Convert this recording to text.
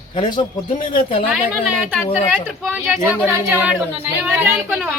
కనీసం పొద్దున్నే తెల్లారి ఫోన్ చేసినా కూడా వచ్చేవాడు. మేము అదే అనుకున్నాం.